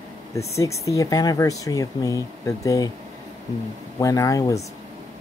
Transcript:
The 60th anniversary of me, the day when I was.